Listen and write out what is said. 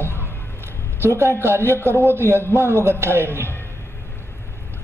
જો કાંઈ કાર્ય કરવું તો યજમાન વગર થાય નહીં.